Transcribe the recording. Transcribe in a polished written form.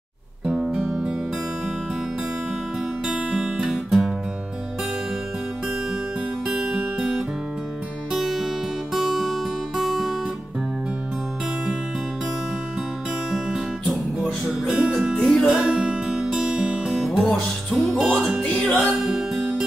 中国是人的敌人，我是中国的敌人。